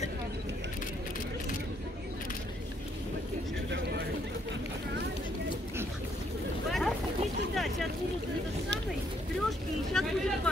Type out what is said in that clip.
Иди сюда, сейчас будут этот самый трешки, и сейчас будет.